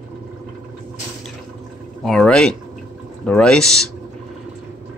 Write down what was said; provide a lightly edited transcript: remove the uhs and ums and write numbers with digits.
All right, the rice.